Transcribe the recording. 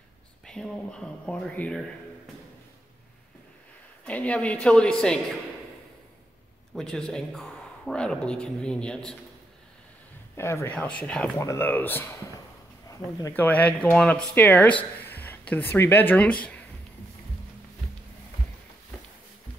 Panel, hot water heater. And you have a utility sink, which is incredibly convenient. Every house should have one of those. We're going to go ahead and go on upstairs to the three bedrooms.